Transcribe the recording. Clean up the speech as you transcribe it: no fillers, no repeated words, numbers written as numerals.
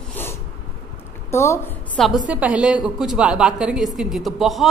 तो सबसे पहले कुछ बात करेंगे स्किन की। तो बहुत